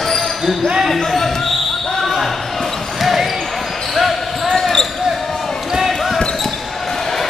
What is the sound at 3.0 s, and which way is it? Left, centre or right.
Basketball bounce, centre.